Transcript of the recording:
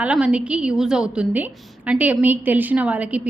మందికి యూజ్ అవుతుంది. అంటే మీకు తెలిసిన వాళ్ళకి.